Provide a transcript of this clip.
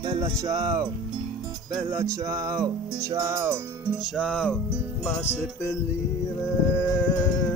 Bella ciao, bella ciao, ciao, ciao, ma seppellire.